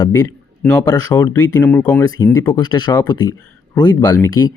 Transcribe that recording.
সাব্বির, নোয়াপাড়া শহর 2 তৃণমূল কংগ্রেস হিন্দি প্রকোষ্ঠের সভাপতি রোহিত বাল্মীকি,